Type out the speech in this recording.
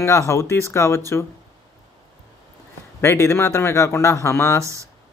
Houthis కావచ్చు, right. ఇది మాత్రమే కాకుండా హమాస్,